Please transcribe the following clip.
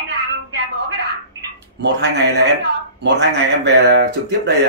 Làm vài bữa cái đó. Một hai ngày là em, một hai ngày em về trực tiếp đây.